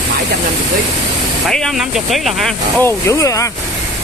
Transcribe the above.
750 kg. 750 kg là hả? Ô dữ rồi hả?